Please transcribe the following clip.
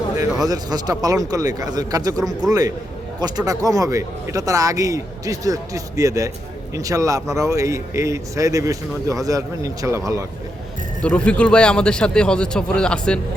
হজটা পালন করলে, কাজের কার্যক্রম করলে কষ্টটা কম হবে, এটা তারা আগেই টিপস টিপস দিয়ে দেয়। ইনশাল্লাহ আপনারাও এই এই সাইদ এভিয়েশনের মধ্যে হজে আসবেন, ইনশাল্লাহ ভালো লাগবে। তো রফিকুল ভাই আমাদের সাথে হজের সফরে আছেন।